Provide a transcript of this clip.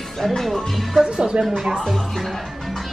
I don't know, because this was where Moya sent to me.